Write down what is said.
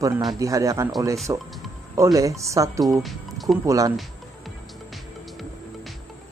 Pernah dihadiahkan oleh satu kumpulan.